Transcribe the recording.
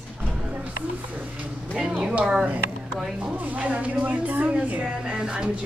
And you are going. And I'm going to be in Singers again, and I'm a